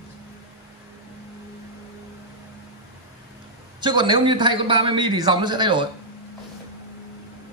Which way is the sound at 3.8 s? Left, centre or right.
Centre.